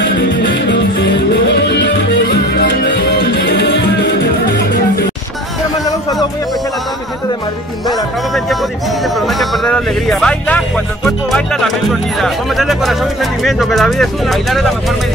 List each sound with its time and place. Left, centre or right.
0.4 s music: left
9.4 s music: centre
11.1 s speech: centre